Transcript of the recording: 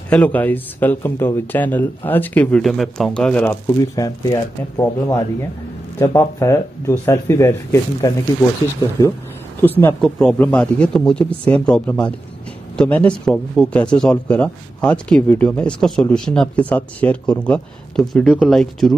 Hello guys, welcome to our channel. आज के video में बताऊंगा अगर आपको भी फैम पे ऐप में प्रॉब्लम आ रही है, जब आप जो सेल्फी वेरिफिकेशन करने की कोशिश कर रहे हो तो उसमें आपको प्रॉब्लम आ रही है, तो मुझे भी सेम प्रॉब्लम आ रही है। तो मैंने इस प्रॉब्लम को कैसे सॉल्व करा, आज की वीडियो में इसका सॉल्यूशन आपके साथ शेयर करूंगा। तो वीडियो को लाइक जरूर।